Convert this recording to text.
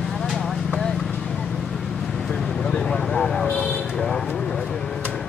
Phim gì mà nó liên quan tới vợ múa vợ chứ.